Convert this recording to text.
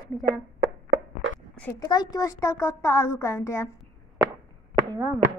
Mitä? Sitten kaikki voi sitten alkaa ottaa alkukäyntejä. Hyvä.